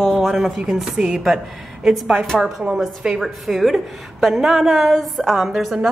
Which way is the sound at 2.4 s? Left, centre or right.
Centre.